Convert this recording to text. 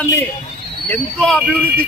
ఎంతో అభివృద్ధి.